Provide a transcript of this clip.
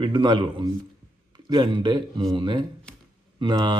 വീണ്ടും 4, 1 2 3 4.